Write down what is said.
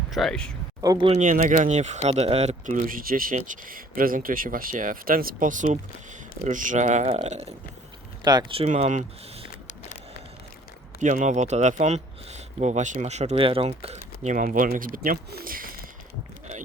Cześć. Ogólnie nagranie w HDR plus 10 prezentuje się właśnie w ten sposób, że tak, trzymam pionowo telefon, bo właśnie maszeruję, rąk nie mam wolnych zbytnio.